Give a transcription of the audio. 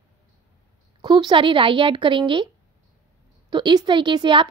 खूब सारी राई ऐड करेंगे। तो इस तरीके से आप